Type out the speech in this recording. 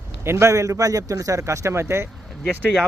80,000 రూపాయలు చెప్తుండే sir customer అయితే. జస్ట్.